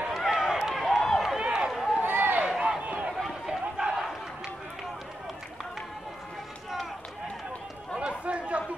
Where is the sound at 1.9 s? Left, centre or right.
Right.